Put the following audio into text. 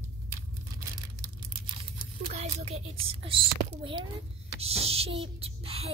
You guys, look at it's a square shaped peg.